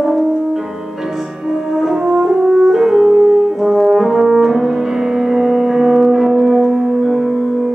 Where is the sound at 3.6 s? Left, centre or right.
Centre.